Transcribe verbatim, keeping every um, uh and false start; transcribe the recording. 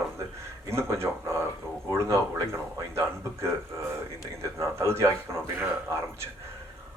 வந்து இன்னும் கொஞ்சம் நான் ஒழுங்காக உழைக்கணும், இந்த அன்புக்கு அஹ், இந்த இந்த நான் தகுதி ஆக்கிக்கணும் அப்படின்னு ஆரம்பித்தேன்.